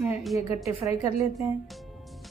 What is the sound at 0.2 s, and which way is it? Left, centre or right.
Speech, centre.